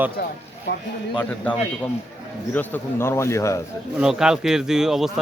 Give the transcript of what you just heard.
পাটের দাম একটু কম, গৃহস্থ খুব নর্মালি হয়ে আছে। মানে কালকের যে অবস্থা।